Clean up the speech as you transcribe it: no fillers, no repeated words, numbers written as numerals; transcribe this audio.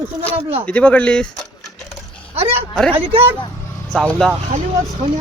किती पकडलीस? अरे. अरे. खाली कर. चावला. खाली वर.